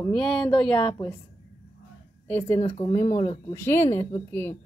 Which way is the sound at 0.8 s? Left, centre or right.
Centre.